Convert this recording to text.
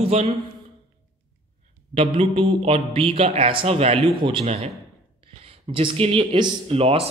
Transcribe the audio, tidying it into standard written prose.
W1, W2 और B का ऐसा वैल्यू खोजना है जिसके लिए इस लॉस।